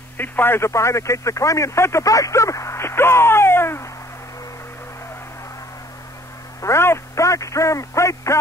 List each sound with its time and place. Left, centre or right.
0.2 s speech: left
6.6 s speech: left